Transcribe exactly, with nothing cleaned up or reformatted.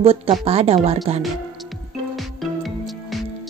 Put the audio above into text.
Kepada warganet.